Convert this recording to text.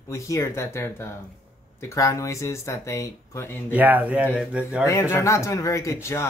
We hear that they're the crowd noises that they put in. They're not doing a very good job.